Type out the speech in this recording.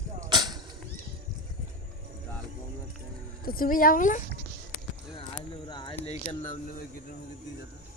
তো তুমি যাবো না? আসলে ওরা আসলে এইখান নাম নেবে, গেটের মুখে দিয়ে যেত।